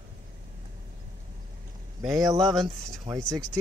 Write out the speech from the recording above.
May 11th, 2016.